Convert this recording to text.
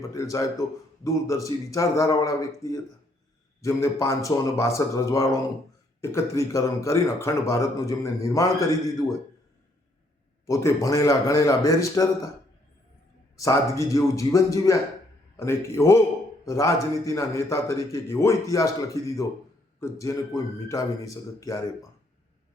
પટેલ સાહેબ તો દૂરદર્શી વિચારધારાવાળા વ્યક્તિ હતા, જેમને 562 રજવાડાનું એકત્રીકરણ કરીને અખંડ ભારતનું જેમને નિર્માણ કરી દીધું હોય. પોતે ભણેલા ગણેલા બેરિસ્ટર હતા, સાદગી જેવું જીવન જીવ્યા અને એક એવો રાજનીતિના નેતા તરીકે એક એવો ઇતિહાસ લખી દીધો કે જેને કોઈ મિટાવી નહીં શકે ક્યારે પણ.